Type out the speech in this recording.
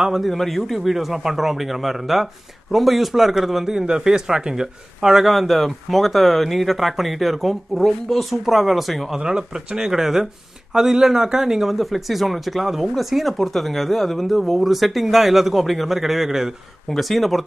நான் வந்து இந்த மாதிரி யூடியூப் வீடியோஸ்லாம் பண்ணுறோம் அப்படிங்கிற மாதிரி இருந்தால் ரொம்ப யூஸ்ஃபுல்லாக இருக்கிறது வந்து இந்த ஃபேஸ் ட்ராக்கிங். அழகாக அந்த முகத்தை நீட்டாக ட்ராக் பண்ணிக்கிட்டே இருக்கும், ரொம்ப சூப்பராக வேலை செய்யும். அதனால பிரச்சனையே கிடையாது. அது இல்லைனாக்கா நீங்கள் வந்து ஃப்ளெக்ஸி ஜோன் வச்சுக்கலாம். அது உங்கள் சீனை பொறுத்ததுங்க. அது வந்து ஒவ்வொரு செட்டிங் தான் எல்லாத்துக்கும் அப்படிங்கிற மாதிரி கிடையவே கிடையாது. உங்கள் சீனை பொறுத்து.